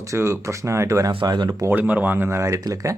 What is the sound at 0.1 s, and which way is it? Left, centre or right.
Speech, right.